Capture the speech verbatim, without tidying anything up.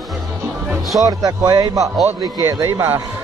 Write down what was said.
Sorta koja ima odlike da ima